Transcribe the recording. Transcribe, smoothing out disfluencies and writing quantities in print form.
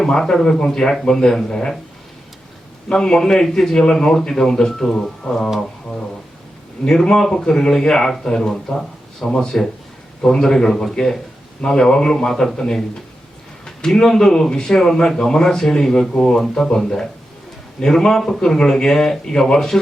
ಮಾತಾಡಬೇಕು ಅಂತ ಯಾಕೆ ಬಂದೆ ಅಂದರೆ, ನಾನು ಮೊನ್ನೆ ಇತ್ತೀಚೆಗೆಲ್ಲ ನೋಡ್ತಿದ್ದೆ ಒಂದಷ್ಟು ನಿರ್ಮಾಪಕರುಗಳಿಗೆ ಆಗ್ತಾ ಇರುವಂಥ ಸಮಸ್ಯೆ, ತೊಂದರೆಗಳ ಬಗ್ಗೆ ನಾವು ಯಾವಾಗಲೂ ಮಾತಾಡ್ತಾನೆ ಇದ್ದೀವಿ. ಇನ್ನೊಂದು ವಿಷಯವನ್ನ ಗಮನ ಸೆಳೀಬೇಕು ಅಂತ ಬಂದೆ. ನಿರ್ಮಾಪಕರುಗಳಿಗೆ ಈಗ ವರ್ಷ.